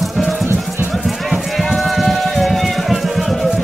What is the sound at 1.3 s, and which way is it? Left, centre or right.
Music, centre.